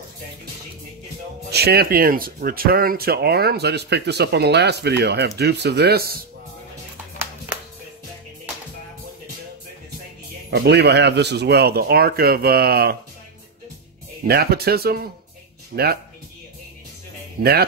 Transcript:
Champions Return to Arms. I just picked this up on the last video. I have dupes of this. I believe I have this as well. The Ark of Napotism.